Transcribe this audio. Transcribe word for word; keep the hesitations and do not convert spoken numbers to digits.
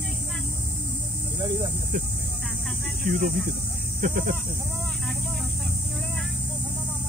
左だ。誘導見てた。